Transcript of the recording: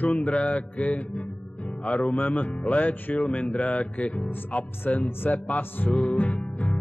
Šundráky a rumem léčil mindráky z absence pasu.